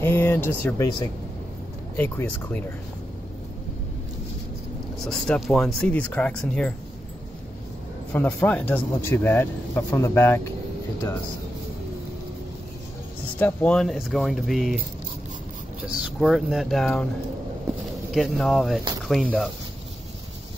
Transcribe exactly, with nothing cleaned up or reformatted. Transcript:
And just your basic aqueous cleaner. So step one, see these cracks in here? From the front it doesn't look too bad, but from the back it does. So step one is going to be just squirting that down, getting all of it cleaned up.